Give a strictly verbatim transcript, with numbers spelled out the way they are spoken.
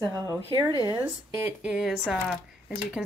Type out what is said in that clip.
So here it is. It is, uh, as you can